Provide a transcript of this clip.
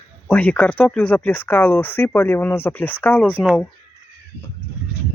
Ой, і картоплю заплескало, осипали, воно заплескало знов.